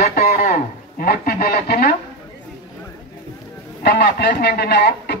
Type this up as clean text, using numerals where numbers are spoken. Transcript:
ತೋರು ಮುಟ್ಟಿ ಬೆಲಕಿನ ತಮ್ಮ ಪ್ಲೇಸ್ಮೆಂಟಿನ.